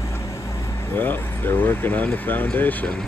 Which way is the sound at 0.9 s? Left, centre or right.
Left.